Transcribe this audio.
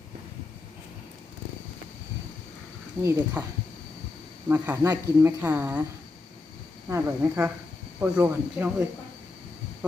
นี่เลยค่ะ มาค่ะ น่ากินไหมคะ น่าอร่อยไหมคะ โอ้ยร้อนพี่น้องเอ้ย